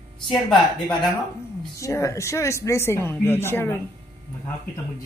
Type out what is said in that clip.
Share ba? Di ba dango? Share is blessing. God. Sharing. Maghapit ang.